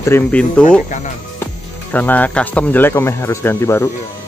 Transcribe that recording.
Trim pintu karena custom jelek Om ya, harus ganti baru.